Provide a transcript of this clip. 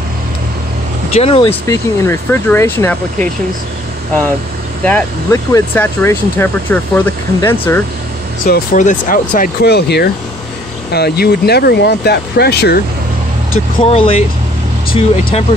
Generally speaking, in refrigeration applications, that liquid saturation temperature for the condenser, so for this outside coil here, you would never want that pressure to correlate to a